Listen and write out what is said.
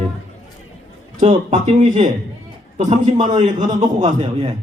저 박경민 씨, 또 30만 원이 그거 놓고 가세요. 예.